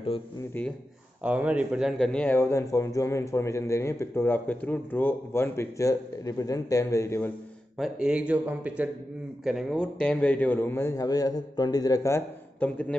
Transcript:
ठीक है। अब हमें रिप्रेजेंट करनी है about the information, जो हमें इन्फॉर्मेशन देनी है पिक्टोग्राफ के through. Draw one picture represent 10 vegetable. मतलब एक जो हम पिक्चर करेंगे वो 10 वेजिटेबल होंगे। मतलब यहाँ पे जैसे 20 रखा है तो हम कितने।